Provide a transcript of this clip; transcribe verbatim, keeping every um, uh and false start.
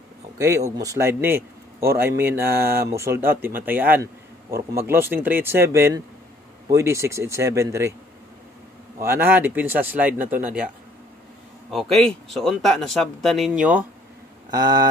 Okay, og mo slide ni, or I mean uh, mo sold out di matayaan, or kung mag-close ning three eight seven, pwede six eight seven diri. O ana ha, depende sa slide na to na diha. Okay, so unta nasabtan ninyo. Uh,